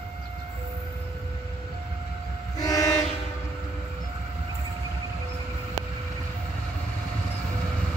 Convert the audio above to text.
(no speech)